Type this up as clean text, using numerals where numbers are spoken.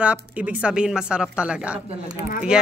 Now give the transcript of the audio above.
Ibig sabihin masarap talaga. Yes.